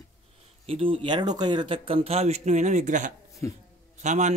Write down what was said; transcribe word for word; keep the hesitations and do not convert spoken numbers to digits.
ಇದು ಎರಡು ಕೈ ಇರತಕ್ಕಂಥ ವಿಷ್ಣುವಿನ ವಿಗ್ರಹ. ಸಾಮಾನ್ಯ.